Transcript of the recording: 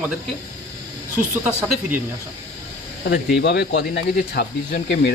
আমাদেরকে সুস্থতার সাথে ফিরিয়ে নিয়ে আসা। দাদা, যেভাবে কদিন আগে যে 26 জনকে মেরে